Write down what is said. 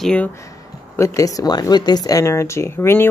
You with this one, with this energy. Renew.